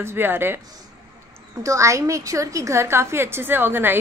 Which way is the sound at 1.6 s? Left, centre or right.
Right.